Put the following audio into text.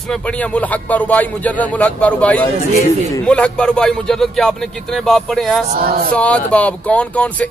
में पढ़ी है मुल्हक बरुबाई मुजर्रद, मुल्हक बरुबाई, मुल्हक बरुबाई मुजर्रद के आपने कितने बाब पढ़े हैं? 7 बाब। कौन कौन से?